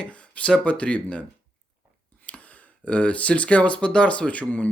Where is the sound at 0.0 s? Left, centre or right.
Left.